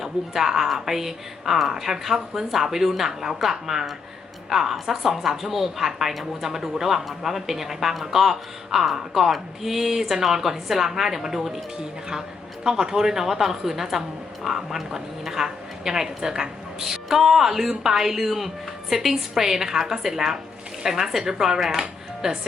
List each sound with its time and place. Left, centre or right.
0.0 s speech: centre
11.8 s speech: centre